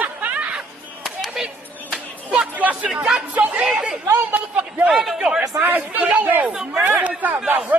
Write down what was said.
Damn it. Fuck you, I should have got your ass a long motherfucking time ago. If I your ass one more time, now.